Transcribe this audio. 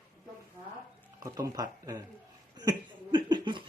ข้าวต้มผัด เออ